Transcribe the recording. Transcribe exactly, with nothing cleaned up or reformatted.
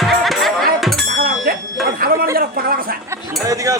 পাগলা হচ্ছে, ভালো মানুষ পাগলা কথা। এদিকে।